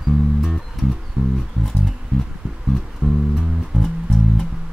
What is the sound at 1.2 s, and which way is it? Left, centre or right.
Music, centre.